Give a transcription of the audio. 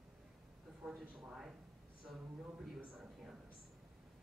The 4th of July, so nobody was on campus.